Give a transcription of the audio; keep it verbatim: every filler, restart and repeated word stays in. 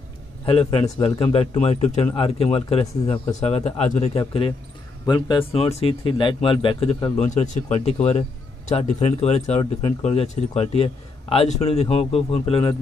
Hello friends, welcome back to my YouTube channel R K mobile कर आपका स्वागत है। आज मैंने क्या आपके लिए OnePlus Nord C three lite mobile back जो लॉन्च और अच्छी क्वालिटी कवर है, चार डिफरेंट कवर है, चारों डिफरेंट कवर की अच्छी अच्छी क्वालिटी है। आज इस वीडियो में दिखाऊँ आपको फ़ोन पर लगना।